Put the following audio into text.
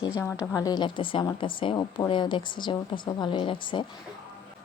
এই জামাটা ভালোই লাগতেছে আমার কাছে, ও পরেও দেখছে যে ওর কাছেও ভালোই লাগছে।